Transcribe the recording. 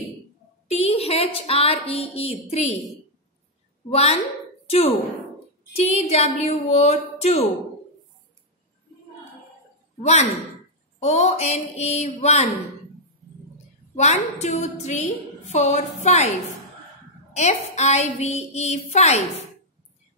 THREE 3 1 2 TWO 2 1 ONE 1 1 2 3 4 5 FIVE 5.